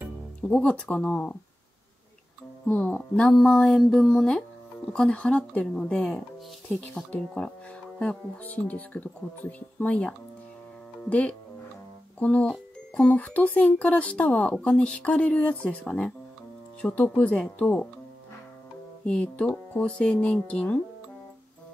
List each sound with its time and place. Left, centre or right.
0.4 s speech: centre
3.3 s speech: centre
7.2 s speech: centre
8.0 s speech: centre
19.0 s speech: centre